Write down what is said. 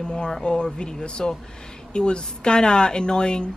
Anymore or videos. So it was kind of annoying.